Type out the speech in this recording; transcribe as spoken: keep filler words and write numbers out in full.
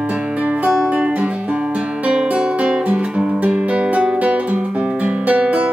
(no speech)